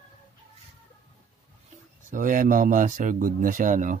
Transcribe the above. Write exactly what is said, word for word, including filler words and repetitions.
So ayan mga master, good na siya, no.